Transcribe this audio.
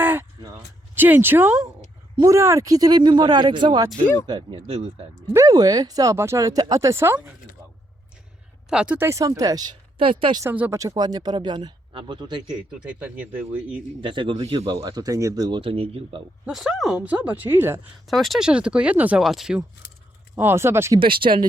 No. Dzięcioł? Murarki, tyle mi murarek załatwił? Były pewnie, były pewnie. Były, zobacz, ale te, a te są? Nie dziubał. Tak, tutaj są też. Te też są, zobacz, jak ładnie porobione. A bo tutaj ty, tutaj pewnie były i dlatego wydziubał, a tutaj nie było, to nie dziubał. No są, zobacz ile. Całe szczęście, że tylko jedno załatwił. O, zobacz, jaki bezczelny.